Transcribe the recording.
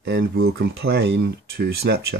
And we'll complain to Snapchat.